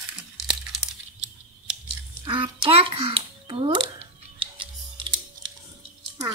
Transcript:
Ada garpu.